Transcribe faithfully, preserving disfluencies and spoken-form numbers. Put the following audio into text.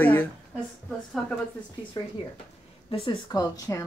You. Let's, let's talk about this piece right here. This is called Channel.